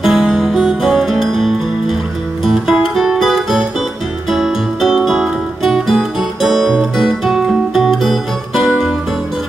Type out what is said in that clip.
(no speech)